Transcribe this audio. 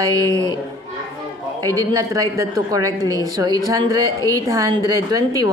I did not write the 2 correctly. So 821.